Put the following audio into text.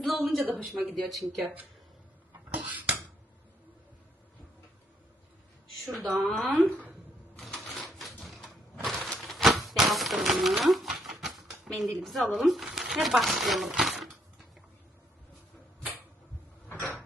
Hızlı olunca da hoşuma gidiyor çünkü. Şuradan beyaz sabunu, mendilimizi alalım ve başlayalım.